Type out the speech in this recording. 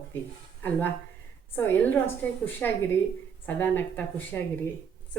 ಹೋಗ್ತೀವಿ ಅಲ್ವಾ? ಸೊ ಎಲ್ಲರೂ ಅಷ್ಟೇ ಖುಷಿಯಾಗಿರಿ, ಸದಾ ನಗ್ತಾ ಖುಷಿಯಾಗಿರಿ. ಸೊ.